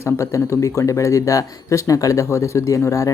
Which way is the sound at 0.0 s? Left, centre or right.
Left.